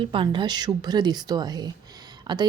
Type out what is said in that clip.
पांढरा शुभ्र दिसतो आहे. आता.